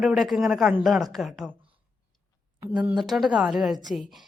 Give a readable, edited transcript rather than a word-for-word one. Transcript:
ഇവിടെയൊക്കെ ഇങ്ങനെ കണ്ട് നടക്കുക കേട്ടോ. നിന്നിട്ടുണ്ട് കാല് കഴിച്ചേ.